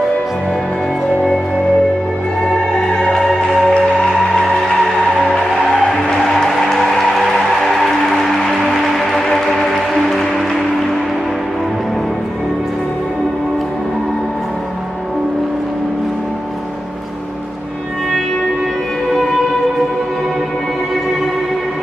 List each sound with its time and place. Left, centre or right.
2.8 s music: centre
3.6 s music: centre
4.4 s music: centre